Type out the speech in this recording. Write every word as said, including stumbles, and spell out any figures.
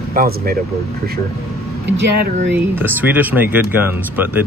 That was a made-up word for sure. Jattery. The Swedish make good guns, but they